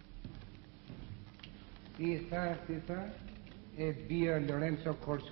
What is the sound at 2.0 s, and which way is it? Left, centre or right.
A man's voice, centre.